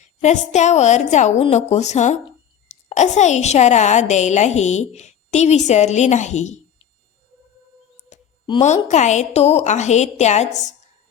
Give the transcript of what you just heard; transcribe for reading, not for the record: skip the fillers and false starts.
रस्त्यावर जाऊ नकोस हं, असा इशारा द्यायलाही ती विसरली नाही. मग काय, तो आहे त्याच.